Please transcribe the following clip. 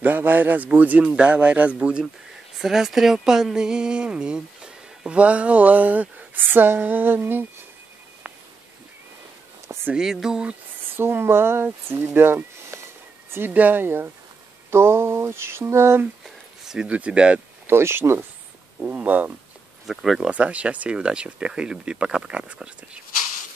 Давай разбудим, давай разбудим с растрепанными волосами. Сведут с ума тебя, тебя я точно, сведу тебя точно с ума. Закрой глаза, счастья и удачи, успеха и любви. Пока-пока, до скорых встреч.